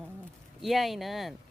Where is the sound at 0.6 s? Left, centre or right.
Centre.